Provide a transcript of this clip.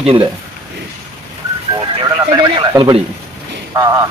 ചെയ്യുന്നില്ലേ? തലപ്പടി.